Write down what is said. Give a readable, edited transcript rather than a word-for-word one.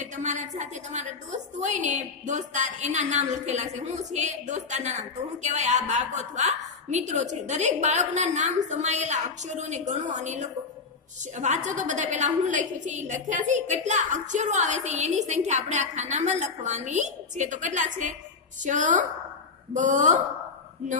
તમારા સાથે તમારા દોસ્ત હોય ને, દોસ્તાર, એના નામ લખેલા છે. શું છે? દોસ્તારના નામ. તો શું કહેવાય? આ બાળકો અથવા મિત્રો છે. દરેક બાળકના નામ સમાયેલા અક્ષરોને ગણો અને લખો. વાંચો તો બધા. પેલા હું લખ્યું છે એ લખ્યા છે. કેટલા અક્ષરો આવે છે એની સંખ્યા આપણે આ ખાનામાં લખવાની છે. તો કેટલા છે? શ, બ, ન.